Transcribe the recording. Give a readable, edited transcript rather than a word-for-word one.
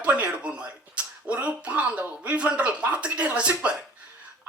பண்ணி எடுப்போம்னாரு. ஒரு அந்த வியூ ஃபைண்டரில் பார்த்துக்கிட்டே ரசிப்பார்.